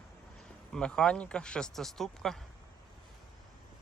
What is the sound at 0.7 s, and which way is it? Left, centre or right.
Speech, centre.